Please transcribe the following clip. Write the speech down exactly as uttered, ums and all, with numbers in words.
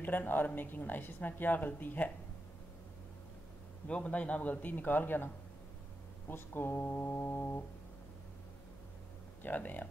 Children are making noise, इसमें क्या गलती है? जो बंदा जनाब गलती निकाल गया ना, उसको क्या दें?